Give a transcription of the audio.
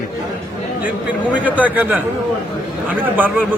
বিএনপির ভূমিকা তো একা না, আমি তো বারবার।